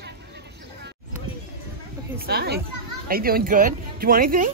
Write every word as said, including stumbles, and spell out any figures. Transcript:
Okay, so Hi. How you doing? Good. Do you want anything?